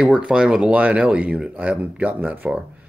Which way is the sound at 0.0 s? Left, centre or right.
Centre.